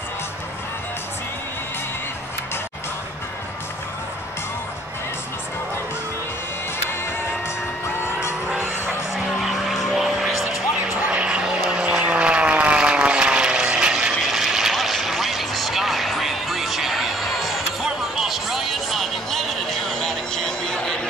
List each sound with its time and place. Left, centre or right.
8.5 s music: centre
9.1 s vehicle: centre
11.0 s vehicle: right; by 21.1 s centre